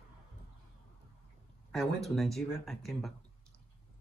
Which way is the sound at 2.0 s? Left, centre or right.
Centre.